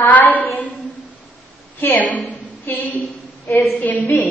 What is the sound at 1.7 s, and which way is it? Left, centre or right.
Speech, left.